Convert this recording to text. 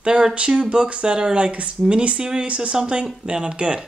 There are two books that are like a mini-series or something. They're not good.